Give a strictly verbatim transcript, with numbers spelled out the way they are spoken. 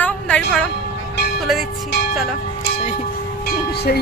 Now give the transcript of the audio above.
দাঁড়িয়ে পড়ো, তুলে দিচ্ছি, চলো। সেই।